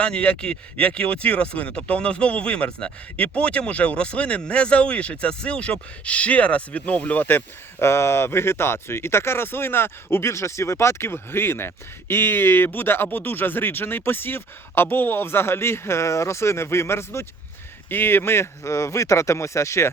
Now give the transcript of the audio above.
Як і оці рослини, тобто воно знову вимерзне. І потім уже у рослини не залишиться сил, щоб ще раз відновлювати вегетацію. І така рослина у більшості випадків гине. І буде або дуже зріджений посів, або взагалі рослини вимерзнуть. І ми витратимося ще.